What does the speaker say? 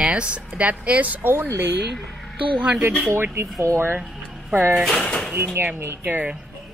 That is only 244 per linear meter.